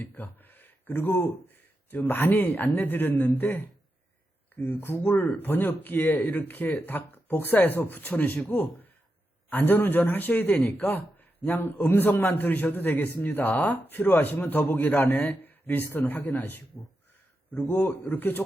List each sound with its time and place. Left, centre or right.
0.0 s speech: left
10.7 s speech: left
10.9 s a sound: left
11.5 s a man's voice: left